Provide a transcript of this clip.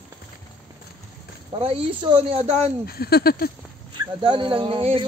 Paraiso ni Adan. Nadali lang ni Eve.